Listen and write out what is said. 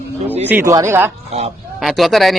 สี่ตั๋วนี่กา ครับ ตั๋วเต้าใดนี่